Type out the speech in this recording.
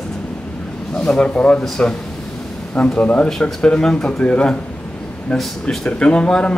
Na, dabar parodysiu antrą dalį šio eksperimento, tai yra mes ištirpinom varomą.